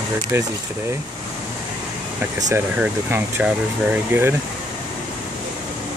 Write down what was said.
Very busy today. Like I said, I heard the conch chowder is very good.